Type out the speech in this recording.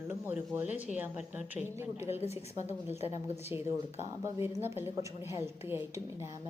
ഒരുപോലെ ചെയ്യാൻ പറ്റുന്ന ട്രീറ്റ്മെൻറ്റ്. കുട്ടികൾക്ക് 6 മന്ത് മുതൽ തന്നെ നമുക്കിത് ചെയ്ത് കൊടുക്കാം. അപ്പോൾ വരുന്ന പല്ല് കുറച്ചും കൂടി ഹെൽത്തി ആയിട്ടും ഇനാമൽ.